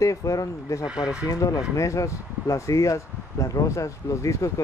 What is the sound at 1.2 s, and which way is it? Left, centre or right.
Speech, left.